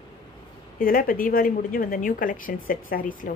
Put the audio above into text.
இதெல்லாம் இப்போ தீபாவளி முடிஞ்சு வந்த new collection set சாரீஸில்.